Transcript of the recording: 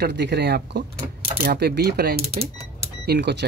दिख रहे हैं आपको यहाँ पे बीप रेंज पे, इनको चेक।